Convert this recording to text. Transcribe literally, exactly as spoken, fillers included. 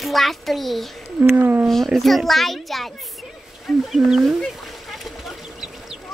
Lovely. Oh, isn't it? Elijah's. Mm-hmm.